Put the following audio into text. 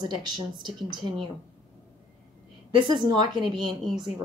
Addictions to continue. This is not going to be an easy